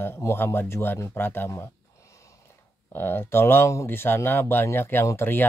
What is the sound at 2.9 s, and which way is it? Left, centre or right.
Speech, left.